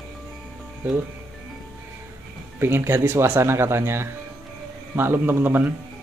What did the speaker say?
Tuh, pengen ganti suasana katanya. Maklum teman-teman.